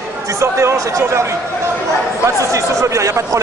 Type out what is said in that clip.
Tu sors tes hanches et toujours vers lui. Pas de soucis, souffle bien, il n'y a pas de problème.